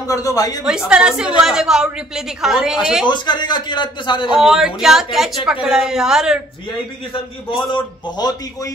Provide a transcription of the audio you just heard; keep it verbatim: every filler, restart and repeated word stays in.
कर दो भाई। और इस तरह से हुआ है, देखो आउट रिप्ले दिखा रहे हैं। आशुतोष करेगा अकेला इतने सारे और क्या कैच पकड़ा है यार, वीआईपी किस्म की बॉल और बहुत ही कोई।